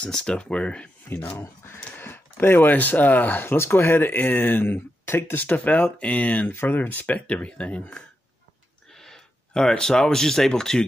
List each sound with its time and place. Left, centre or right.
0.0 s speech: centre
1.6 s speech: left
2.0 s speech: left
6.5 s speech: left
8.9 s speech: centre